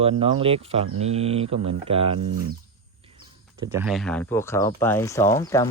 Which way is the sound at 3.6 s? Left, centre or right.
Centre.